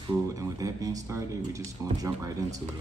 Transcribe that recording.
And with that being started, we just gonna jump right into it.